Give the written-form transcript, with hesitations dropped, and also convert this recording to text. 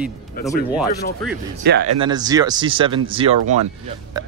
Nobody watched. You've driven all three of these. Yeah, and then a C7 ZR1. Yep.